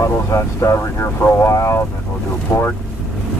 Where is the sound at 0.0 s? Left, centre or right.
Left.